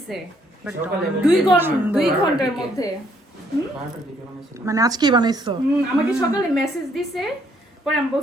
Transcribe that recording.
2 ঘন্টার মধ্যে। মানে আজকেই বানাইছো? আমাকে সকালে মেসেজ দিছে, পরে আমি।